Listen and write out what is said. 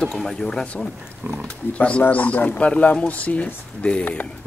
Con mayor razón. Y parlaron de algo. Y parlamos, sí, de.